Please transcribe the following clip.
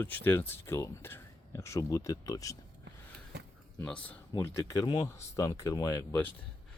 14 кілометрів, якщо бути точним. У нас мультикермо, стан керма, як бачите,